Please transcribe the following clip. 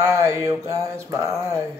Eye, you guys, my eye.